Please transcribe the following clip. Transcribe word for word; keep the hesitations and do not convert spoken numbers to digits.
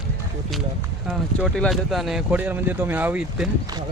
ચોટીલા. હા, ચોટીલા જતા ને ખોડિયાર મંદિર તો અમે આવી જ તે.